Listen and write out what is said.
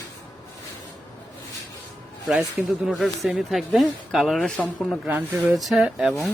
Price কিন্তু দুটোটার সেমই থাকবে, কালারের সম্পূর্ণ গ্যারান্টি রয়েছে এবং।